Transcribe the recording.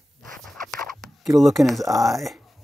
Get a look in his eye.